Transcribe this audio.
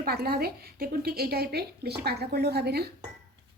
পাতলা হবে। দেখুন ঠিক এই টাইপের, বেশি পাতলা করলেও হবে না।